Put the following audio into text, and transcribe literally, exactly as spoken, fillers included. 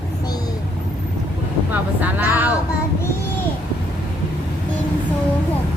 สี่ ว่าภาษาลาว สตรอเบอรี่ บิงซูหก